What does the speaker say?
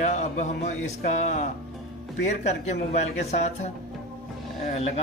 अब हम इसका पेयर करके मोबाइल के साथ लगा।